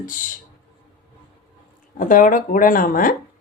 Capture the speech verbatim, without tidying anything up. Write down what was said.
அதோட கூட நாம்.